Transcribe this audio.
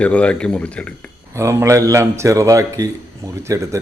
ചെറുതാക്കി മുറിച്ചെടുക്കുക. അപ്പോൾ നമ്മളെല്ലാം ചെറുതാക്കി മുറിച്ചെടുത്തിട്ട്.